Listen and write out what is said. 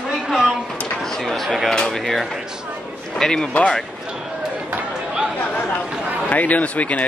Let's see what else we got over here. Eddie Mubarak. How you doing this weekend,